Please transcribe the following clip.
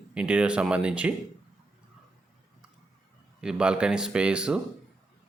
Interior సంబంధించి. ఇది balcony space.